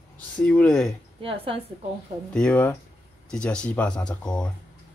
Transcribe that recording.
收咧。要30公分。对啊，这只430块啊。